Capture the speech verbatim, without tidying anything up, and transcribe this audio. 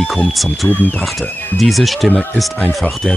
Zum Toben brachte. Diese Stimme ist einfach der